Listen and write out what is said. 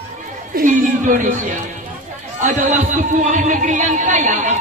Indonesia adalah sebuah negeri yang kaya.